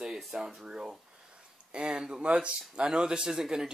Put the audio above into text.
Say it sounds real. And I know this isn't going to